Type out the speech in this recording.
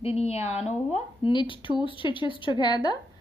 Then yarn over, knit 2 stitches together.